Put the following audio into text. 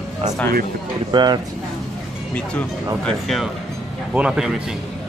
It's time. We prepared. Me too. Okay. I have Bon appetit. Everything.